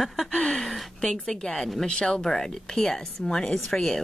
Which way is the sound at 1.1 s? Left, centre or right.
Centre.